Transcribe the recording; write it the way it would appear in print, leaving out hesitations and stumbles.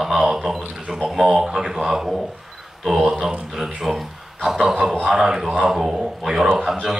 아마 어떤 분들은 좀 먹먹하기도 하고 또 어떤 분들은 좀 답답하고 화나기도 하고 뭐 여러 감정이.